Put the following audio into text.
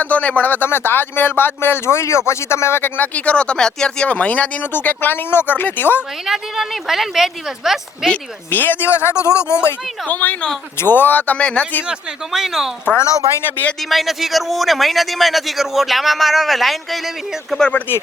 વાંધો નહીં, પણ હવે તમે તાજમહેલ બાજમહેલ જોઈ લ્યો, પછી તમે હવે કંઈક નક્કી કરો. તમે અત્યારથી હવે મહિના દીનું તું કંઈક પ્લાનિંગ ન કરી લેતી હો. મહિના દીનો નહીં, ભલે ને 2 દિવસ, બસ 2 દિવસ. 2 દિવસ આટલું થોડુંક મુંબઈ. મહિનો. તો મહિનો. જો તમે નથી દિવસ નહીં તો મહિનો. પ્રણવભાઈને 2 દીમાંય નથી કરવું ને મહિના દીમાંય નથી કરવું, એટલે આમાં મારે હવે લાઈન કઈ લેવી નથી ખબર પડતી.